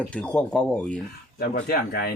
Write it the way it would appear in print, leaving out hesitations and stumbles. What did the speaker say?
ถือความเขาเว้าอีก แต่บ่เที่ยงไกล